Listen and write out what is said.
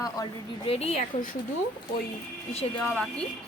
Already ready, এখন শুধু ওই ইসে দেওয়া বাকি।